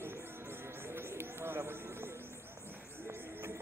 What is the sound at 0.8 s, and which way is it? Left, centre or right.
Run, right.